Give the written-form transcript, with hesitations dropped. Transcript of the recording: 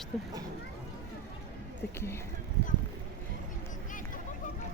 Такий.